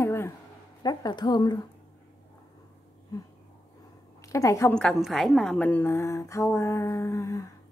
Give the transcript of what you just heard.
Các bạn, rất là thơm luôn. Cái này không cần phải mà mình thoa.